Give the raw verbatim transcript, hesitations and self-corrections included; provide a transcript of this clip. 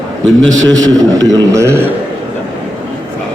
ഭിന്നശേഷി കുട്ടികളുടെ.